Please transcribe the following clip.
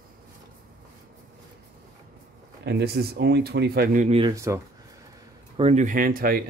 And this is only 25 Newton meters, so we're gonna do hand tight.